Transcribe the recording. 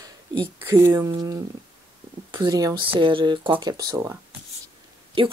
e que poderiam ser qualquer pessoa. Eu